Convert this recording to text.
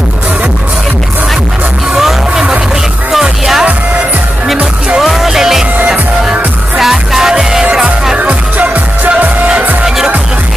El personaje me motivó la historia, me motivó el elenco también. O sea, trabajar con compañeros con los que